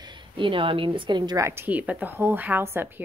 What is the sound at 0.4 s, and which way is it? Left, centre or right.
Speech, right.